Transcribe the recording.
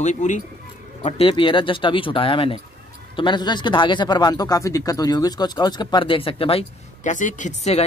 हो गई पूरी। और टेप ये रहा, जस्ट अभी छुटाया मैंने, तो मैंने सोचा इसके धागे से पर बांधता हूँ, काफ़ी दिक्कत हो रही होगी उसको। उसके पर देख सकते हैं भाई कैसे खिंच से गए।